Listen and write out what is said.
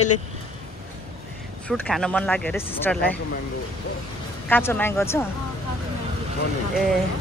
अहिले फ्रुट खान मन लाग्यो अरे सिस्टरलाई। काँचो म्याङ्गो छ। ए।